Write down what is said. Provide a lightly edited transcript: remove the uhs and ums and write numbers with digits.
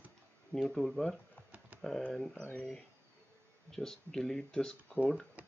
New toolbar, and I just delete this code.